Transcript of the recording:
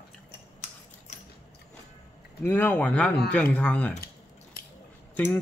今天晚餐很健康哎，金。